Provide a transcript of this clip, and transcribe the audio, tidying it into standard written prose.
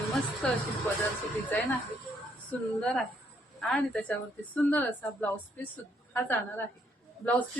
मस्त अशी पदरची डिझाईन आहे, सुंदर आहे आणि त्याच्यावरती सुंदर असा ब्लाऊज पीस सुद्धा जाणार आहे. ब्लाऊज.